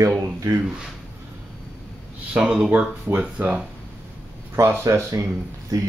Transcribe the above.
Able to do some of the work with processing the